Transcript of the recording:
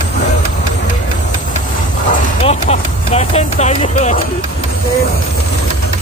My hand tired.